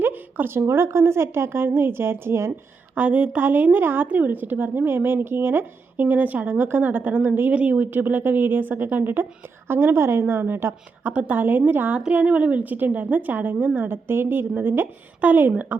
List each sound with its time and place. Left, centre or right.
0.0 s a woman's voice: right
2.9 s a woman's voice: right
7.5 s a woman's voice: right
9.6 s a woman's voice: right
11.0 s a woman's voice: right